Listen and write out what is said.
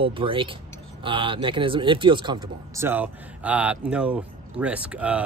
Brake mechanism, and it feels comfortable. So no risk of.